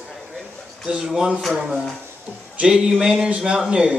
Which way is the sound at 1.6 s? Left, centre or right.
Centre.